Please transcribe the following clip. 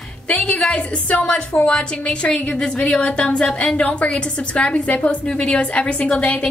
Thank you guys so much for watching. Make sure you give this video a thumbs up and don't forget to subscribe because I post new videos every single day.